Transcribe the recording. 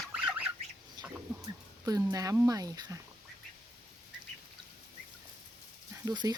โอ้โห ตื่นน้ำใหม่ค่ะ ดูสิ